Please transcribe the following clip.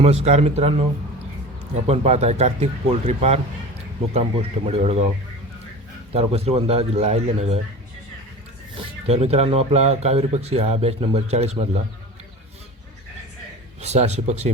नमस्कार मित्रांनो, आपण पाहत आहे कार्तिक पोल्ट्री फार्म, मुक्काम पोस्ट मढेवडगाव, तालुका श्रीगोंदा, जिल्हा अहिल्यानगर. तर मित्रांनो, आपला कावेरी पक्षी हा बॅच नंबर 40मधला 600 पक्षी.